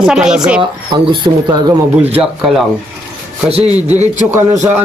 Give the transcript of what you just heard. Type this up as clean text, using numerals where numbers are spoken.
Sa maisip. Talaga, ang gusto mo talaga mabuljak ka lang. Kasi diretso ka na sa